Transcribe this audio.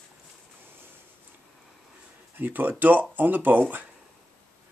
And you put a dot on the bolt.